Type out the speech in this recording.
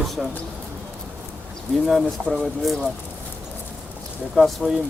Війна несправедлива, яка своїм